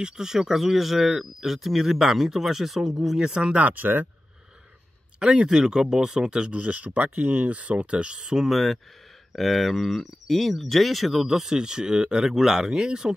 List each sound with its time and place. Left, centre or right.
0.0 s speech: centre
3.5 s speech: right
5.2 s speech: right
6.5 s speech: right; by 8.5 s centre
8.5 s speech: centre
11.2 s speech: centre
12.3 s speech: centre